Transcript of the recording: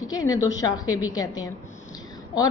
ठीक है, इन्हें दो शाखें भी कहते हैं। और।